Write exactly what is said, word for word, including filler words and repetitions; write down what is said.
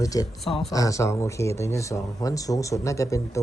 รือเจ็ด สองสอง อ่าสองโอเค ตัวนี้สองเพราะฉะนั้นสูงสุดน่าจะเป็นตัว